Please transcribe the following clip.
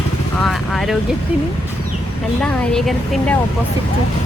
ആരോഗ്യത്തിന് എന്താ ആരോഗ്യത്തിന്റെ ഓപ്പോസിറ്റ്?